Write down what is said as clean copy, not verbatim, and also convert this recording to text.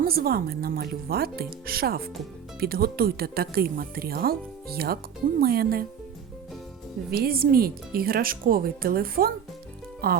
З вами намалювати шафку. Підготуйте такий матеріал, як у мене. Візьміть іграшковий телефон.